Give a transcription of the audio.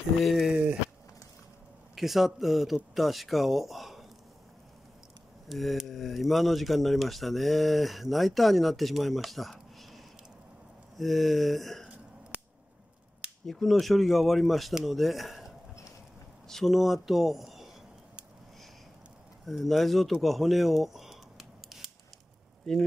今朝取った鹿を、今の時間になりましたね。ナイターになってしまいました。肉の処理が終わりましたので、その後内臓とか骨を犬